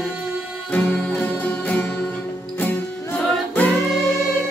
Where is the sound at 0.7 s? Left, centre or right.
Centre.